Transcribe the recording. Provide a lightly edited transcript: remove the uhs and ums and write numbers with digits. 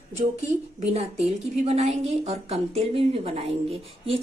जो कि बिना तेल की भी बनाएंगे और कम तेल में भी बनाएंगे। ये।